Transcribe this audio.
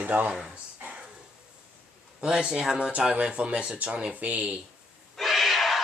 Dollars. But let's see how much I win for Mr. Johnny V.